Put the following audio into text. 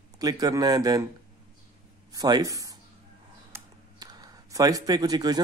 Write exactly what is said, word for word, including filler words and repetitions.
Click करना है। Then five five पे कुछ इक्वेशन।